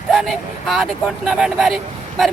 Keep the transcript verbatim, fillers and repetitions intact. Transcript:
ఆదుకుంటున్నామండి. మరి మరి.